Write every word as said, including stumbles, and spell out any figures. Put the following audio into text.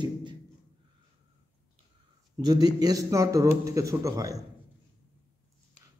যদি S not rho থেকে ছোট হয়।